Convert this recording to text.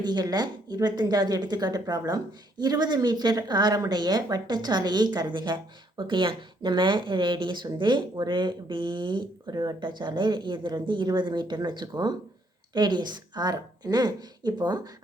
விதிகளில் 25வது எடுத்துக்காட்டு problem. 20 metre ஆரமுடைய வட்டச்சாலையை கருதுக. ஓகேயா? நம்ம ரேடியஸ் வந்து ஒரு இப்படி ஒரு வட்டச்சாலை, இதில் வந்து 20 மீட்டர்னு வச்சுக்கோ. ரேடியஸ் ஆரம் என்ன? இப்போது.